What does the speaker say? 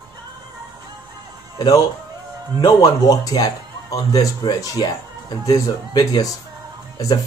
You know, no one walked yet on this bridge yet, and this BTS is the